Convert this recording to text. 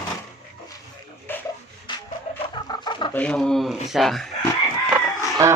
Ito pa yung isa.